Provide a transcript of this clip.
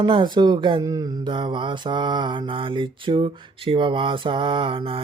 సుగంధ వాసనలిచ్చు శివవాసన.